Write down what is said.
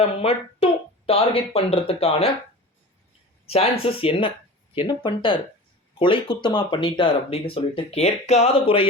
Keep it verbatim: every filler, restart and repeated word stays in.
மட்டும் டார்கெட் பண்றதுக்கான சான்சஸ் என்ன? என்ன பண்ணிட்டார்? கொலை குத்தமா பண்ணிட்டார் அப்படின்னு சொல்லிட்டு கேட்காத குறை.